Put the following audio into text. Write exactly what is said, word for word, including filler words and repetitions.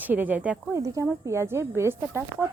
ছেড়ে যায়। দেখো এদিকে আমার পেঁয়াজের বেরেস্তাটা কত।